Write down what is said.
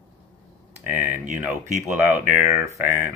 And, you know, people out there, fan,